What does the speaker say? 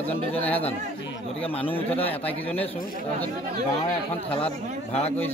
এজন দুজনেহে জানো। গতিকে মানুহ মুঠতে এটাইকেইজনেই চোৰ। তাৰপিছত গাঁৱৰ এখন ঠেলাত ভাড়া কৰিছে।